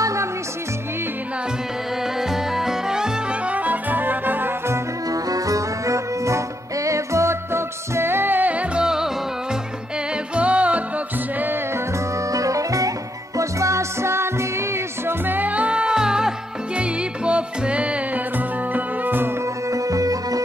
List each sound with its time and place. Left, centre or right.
0.0 s music: right
2.3 s music: centre
3.4 s music: right
5.1 s music: right
8.8 s music: centre
10.3 s music: right
12.3 s music: right
15.0 s music: right
18.7 s music: right
19.7 s music: right